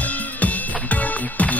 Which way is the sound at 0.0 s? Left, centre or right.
Left.